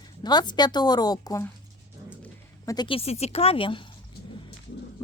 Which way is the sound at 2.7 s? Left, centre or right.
Left.